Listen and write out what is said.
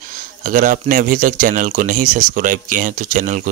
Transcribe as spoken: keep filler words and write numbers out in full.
अगर आपने अभी तक चैनल को नहीं सब्सक्राइब किए हैं तो चैनल को।